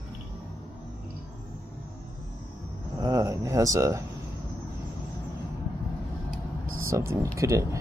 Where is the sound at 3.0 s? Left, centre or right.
Centre.